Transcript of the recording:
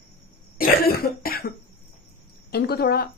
इनको थोड़ा।